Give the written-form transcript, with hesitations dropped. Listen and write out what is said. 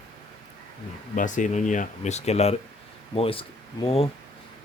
Basin unya mo.